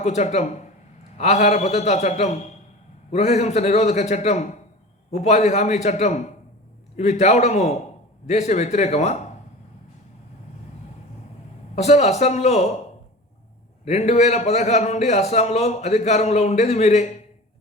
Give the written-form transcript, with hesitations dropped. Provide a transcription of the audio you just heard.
చట్టం, ఆహార భద్రతా చట్టం, గృహహింస నిరోధక చట్టం, ఉపాధి హామీ చట్టం ఇవి తేవడము దేశ వ్యతిరేకమా? అసలు అస్సాంలో 2016 నుండి అస్సాంలో అధికారంలో ఉండేది మీరే.